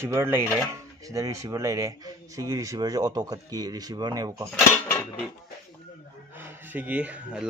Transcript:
ꯔꯤꯁꯤꯚꯔ ꯂꯩꯔꯦ, ꯁꯤꯗ ꯔꯤꯁꯤꯚꯔ ꯂꯩꯔꯦ। ꯁꯤꯒꯤ ꯔꯤꯁꯤꯚꯔꯁꯦ ꯑꯣꯇꯣ ꯀꯠꯀꯤ ꯔꯤꯁꯤꯚꯔꯅꯦꯕꯀꯣ। ꯍꯥꯏꯕꯗꯤ ꯁꯤꯒꯤ।